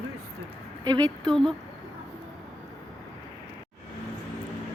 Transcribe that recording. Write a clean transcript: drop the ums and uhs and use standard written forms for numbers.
Üstü. Evet, dolu.